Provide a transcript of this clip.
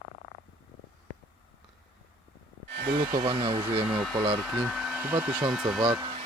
Do lutowania użyjemy opalarki 2000 W.